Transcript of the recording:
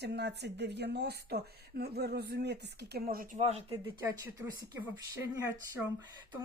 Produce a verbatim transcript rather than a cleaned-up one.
сімнадцять дев'яносто. Ну, ви розумієте, скільки можуть важити дитячі трусики, взагалі ні о чому. Тому